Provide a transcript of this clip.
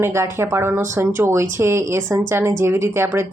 ગાંઠિયા પાડવાનો સંચો હોય છે, એ સંચાને જેવી રીતે આપણે